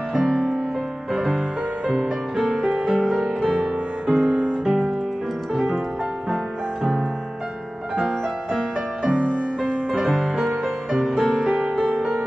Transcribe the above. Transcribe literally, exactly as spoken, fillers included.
(no speech)